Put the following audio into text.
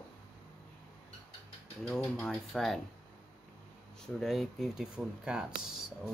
Hello my friend. Today beautiful cats.